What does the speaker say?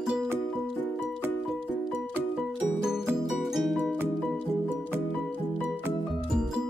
(no speech)